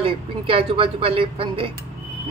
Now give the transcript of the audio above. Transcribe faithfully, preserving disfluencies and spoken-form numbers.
Lapping के आजू बाजू वाले फंदे।